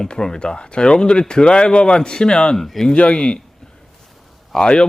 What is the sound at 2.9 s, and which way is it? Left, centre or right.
Speech, left.